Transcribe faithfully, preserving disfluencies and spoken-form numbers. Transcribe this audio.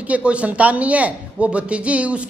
के कोई संतान नहीं है, वो भतीजी उस।